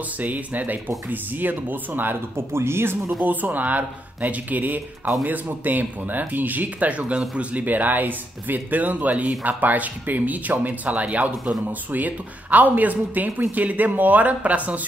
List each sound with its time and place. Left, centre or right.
0.2 s speech: right
2.3 s speech: right
3.2 s speech: right
7.6 s speech: right